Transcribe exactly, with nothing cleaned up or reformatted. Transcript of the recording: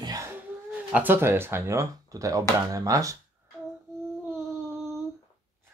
A co to jest, Haniu? Tutaj obrane masz?